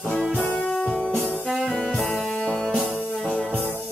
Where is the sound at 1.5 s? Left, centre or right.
Centre.